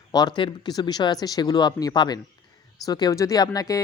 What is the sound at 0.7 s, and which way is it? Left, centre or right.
Speech, left.